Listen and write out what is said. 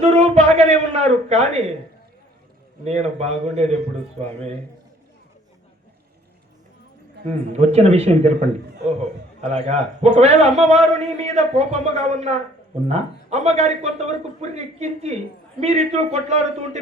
అందరూ బాగానే ఉన్నారు, కానీ నేను బాగుండేది ఎప్పుడు స్వామి? వచ్చిన విషయం తెలపండి. ఓహో అలాగా. ఒకవేళ అమ్మవారు నీ మీద కోపముగా ఉన్నా అమ్మగారి కొంతవరకు పుర్రెక్కించి మీరిద్దరు కొట్లాడుతూ ఉంటే.